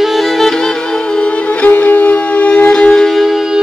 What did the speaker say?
(no speech)